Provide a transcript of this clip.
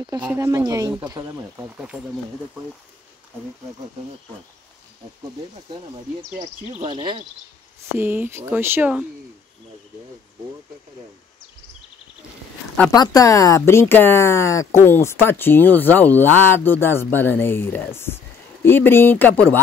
O café da manhã ainda. Café da manhã. Faz o café da manhã, depois a gente vai cortando as plantas. Mas ficou bem bacana, a Maria é criativa, né? Sim, ficou show. Umas ideias boas pra caramba. A pata brinca com os patinhos ao lado das bananeiras e brinca por baixo.